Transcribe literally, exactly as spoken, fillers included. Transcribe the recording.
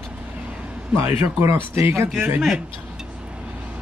Na, és akkor a steaket is együtt?